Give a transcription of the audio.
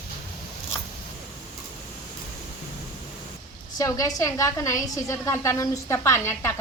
शेवग्या शेंगा का नाही शिजत घालताना नुसत्या पाण्यात टाका.